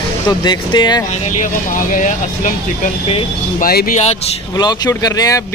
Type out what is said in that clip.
तो देखते हैं। फाइनली अब हम आ गए हैं असलम चिकन पे। भाई भी आज व्लॉग शूट कर रहे हैं।